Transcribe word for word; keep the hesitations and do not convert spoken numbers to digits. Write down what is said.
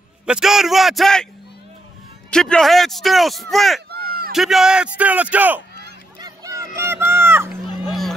Let's go, Devontae. Keep your head still, sprint. Keep your head still, let's go.